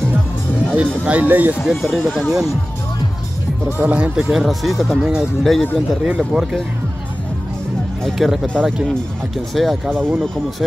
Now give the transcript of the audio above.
Hay leyes bien terribles también. Para toda la gente que es racista también hay leyes bien terribles porque hay que respetar a quien sea, a cada uno como sea.